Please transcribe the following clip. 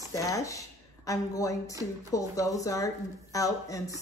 Stash. I'm going to pull those out and